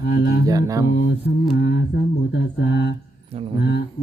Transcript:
ພິທີຢາດນ້ຳ Arahato sammāsambuddhassa. Namo.